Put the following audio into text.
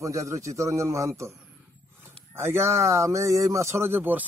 ପଞ୍ଚାୟତର ଚିତ୍ତରଞ୍ଜନ ମହାନ୍ତ। ଆଜ୍ଞା, ଆମେ ଏଇ ମାସର ଯେ ବର୍ଷା।